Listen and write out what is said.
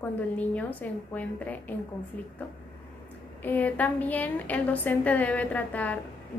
Cuando el niño se encuentre en conflicto. También el docente debe tratar